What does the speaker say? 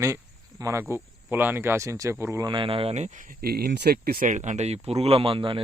మనకు పొలానికి ఆశించే పురుగులనైనా కానీ ఈ ఇన్సెక్టిసైడ్ అంటే ఈ పురుగుల మందు అనేది.